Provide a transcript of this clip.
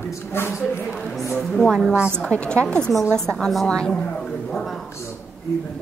One last quick check, is Melissa on the line?